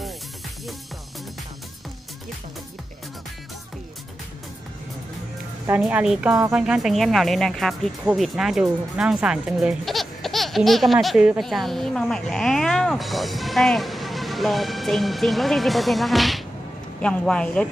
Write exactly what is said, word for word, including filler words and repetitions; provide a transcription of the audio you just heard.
ยี่สิบสองยี่สิบสาม ยี่สิบสองกับยี่สิบแปด ปี ตอนนี้อาลีก็ค่อนข้างจะเงียบเหงาเลยนะคะพิษโควิดน่าดูน่าสงสารจังเลย ทีนี้ก็มาซื้อประจำมาใหม่แล้วกดแต่ ลดจริงๆลดสี่สิบเปอร์เซ็นต์แล้วคะ อย่างไวลด